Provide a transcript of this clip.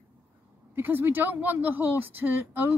Because we don't want the horse to